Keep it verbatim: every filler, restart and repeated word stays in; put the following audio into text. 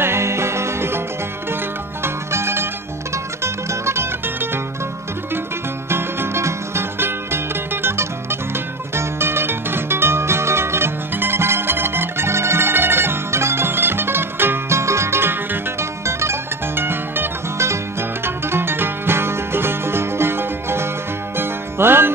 (no speech)